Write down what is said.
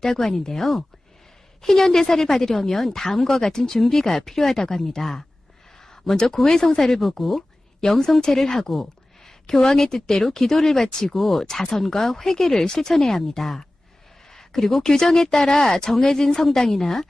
있다고 하는데요. 희년대사를 받으려면 다음과 같은 준비가 필요하다고 합니다. 먼저 고해성사를 보고 영성체를 하고 교황의 뜻대로 기도를 바치고 자선과 회개를 실천해야 합니다. 그리고 규정에 따라 정해진 성당이나